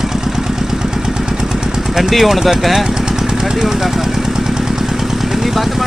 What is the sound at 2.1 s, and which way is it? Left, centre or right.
Speech, centre.